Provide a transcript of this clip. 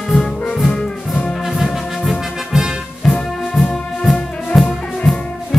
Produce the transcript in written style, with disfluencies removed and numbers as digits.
(no speech)